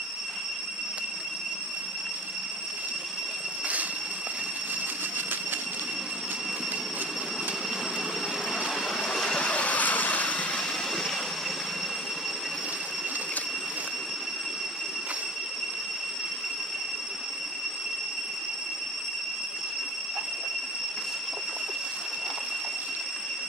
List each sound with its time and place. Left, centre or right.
8.9 s vehicle: left
9.4 s train: left
9.8 s vehicle: left